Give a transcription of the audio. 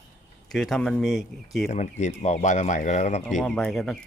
คือถ้ามันมีกีบ ถ้ามันกรีดบอกใบมาใหม่ก็แล้วก็ต้องกรีด ว่าใบก็ต้อง